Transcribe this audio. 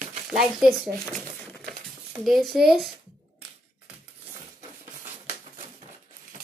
Like this way. This is.